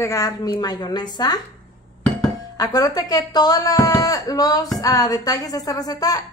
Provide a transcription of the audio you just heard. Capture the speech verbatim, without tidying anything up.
Agregar mi mayonesa. Acuérdate que todos los uh, detalles de esta receta.